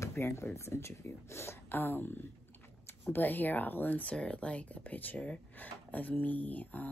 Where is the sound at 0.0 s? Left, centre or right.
Left.